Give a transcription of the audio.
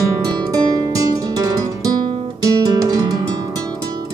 (no speech)